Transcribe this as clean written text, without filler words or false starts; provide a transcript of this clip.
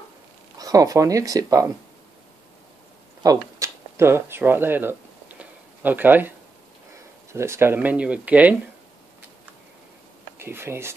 I can't find the exit button. Oh, duh, it's right there, look. Okay, so let's go to menu again. Keep things.